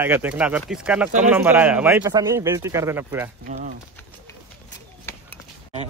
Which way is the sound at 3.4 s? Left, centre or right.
Right.